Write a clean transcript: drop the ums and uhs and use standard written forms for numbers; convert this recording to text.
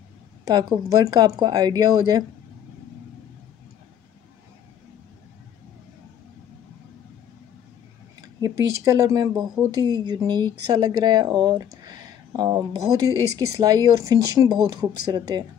ताकि वर्क का आपको आइडिया हो जाए। ये पीच कलर में बहुत ही यूनिक सा लग रहा है और बहुत ही इसकी सिलाई और फिनिशिंग बहुत खूबसूरत है।